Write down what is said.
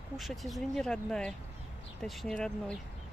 Кушать, извини, родная. Точнее, родной.